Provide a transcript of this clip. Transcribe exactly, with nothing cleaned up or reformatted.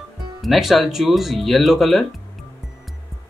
Next I'll choose yellow color.